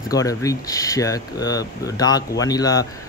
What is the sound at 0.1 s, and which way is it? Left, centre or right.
Speech, centre.